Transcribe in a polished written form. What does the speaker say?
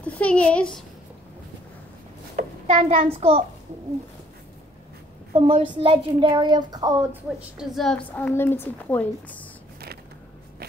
The thing is, Dandan's got the most legendary of cards, which deserves unlimited points.